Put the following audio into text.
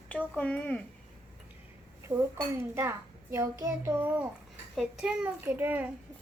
조금 좋을 겁니다. 여기에도 배틀 무기를.